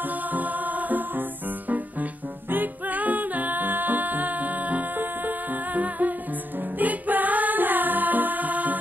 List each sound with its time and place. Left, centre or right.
0.3 s music: right
2.5 s music: right